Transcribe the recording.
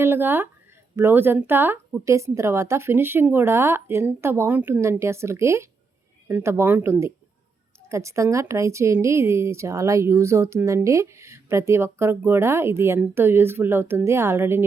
ఫైనల్గా బ్లౌజ్ అంతా కుట్టేసిన తర్వాత ఫినిషింగ్ కూడా ఎంత బాగుంటుందంటే అసలుకి ఎంత బాగుంటుంది. ఖచ్చితంగా ట్రై చేయండి. ఇది చాలా యూజ్ అవుతుందండి ప్రతి ఒక్కరికి కూడా. ఇది ఎంతో యూజ్ఫుల్ అవుతుంది. ఆల్రెడీ.